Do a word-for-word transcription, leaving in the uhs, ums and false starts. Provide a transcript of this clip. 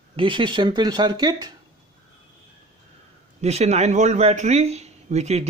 This is simple circuit. This is nine volt battery which is